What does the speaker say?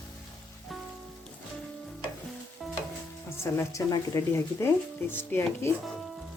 ಮಸಾಲ ಚೆನ್ನಾಗಿ ರೆಡಿಯಾಗಿದೆ, ಟೇಸ್ಟಿಯಾಗಿ.